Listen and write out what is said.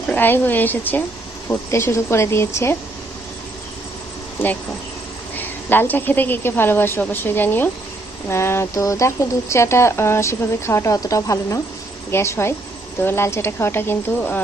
প্রায় হয়ে এসেছে, ফুটতে শুরু করে দিয়েছে। দেখো, লাল চা খেতে কে কে ভালোবাসো অবশ্যই জানিও। তো দেখো, দুধ চাটা সেভাবে খাওয়াটা অতটাও ভালো না, গ্যাস হয়। তো লাল চাটা খাওয়াটা কিন্তু